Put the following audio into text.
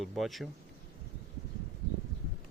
Тут бачив.